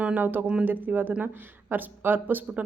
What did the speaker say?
ನಾವು ತೊಗೊಂಬಂದಿರ್ತೀವಿ, ಅದನ್ನು ಅರ್ಪಿಸ್ಬಿಟ್ಟು.